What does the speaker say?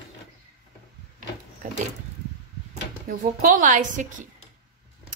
Cadê? Eu vou colar esse aqui.